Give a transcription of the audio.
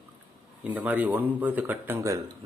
இந்த மாதிரி 9 கட்டங்கள்.